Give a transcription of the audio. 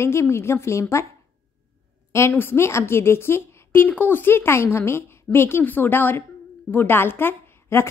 Medium flame पर। And उसमें अब ये देखिए टिन को उसी टाइम हमें बेकिंग सोडा और वो डालकर रख।